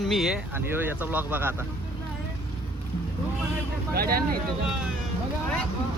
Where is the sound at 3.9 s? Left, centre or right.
Right.